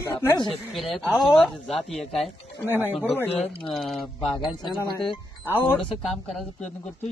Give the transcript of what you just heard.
आपण शेतकरी आहे, तुमची माझी जात एक आहे. आपण नाही, बरोबर आहे. फक्त बागांसाठी नाही, नाही. फक्त थोडस काम करायचा प्रयत्न करतो.